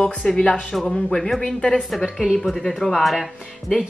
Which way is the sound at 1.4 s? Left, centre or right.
Left.